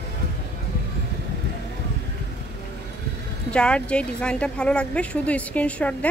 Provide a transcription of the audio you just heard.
যার যে ডিজাইনটা ভালো লাগবে শুধু স্ক্রিনশট দেন।